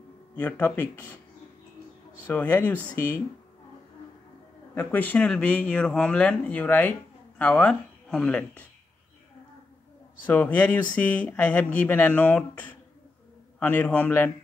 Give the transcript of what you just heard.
Your topic. So here you see the question will be your homeland. You write our homeland. So here you see I have given a note on your homeland.